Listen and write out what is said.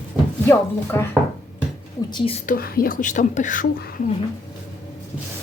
Яблука у тісто. Я хоч там пишу. Угу.